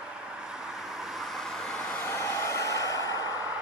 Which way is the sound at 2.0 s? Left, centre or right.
Left.